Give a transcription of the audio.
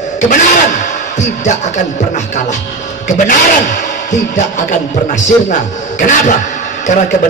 Kebenaran tidak akan pernah kalah. Kebenaran tidak akan pernah sirna. Kenapa? Karena kebenaran.